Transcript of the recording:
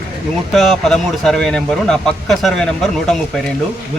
113 survey number, నా పక్క survey number 132.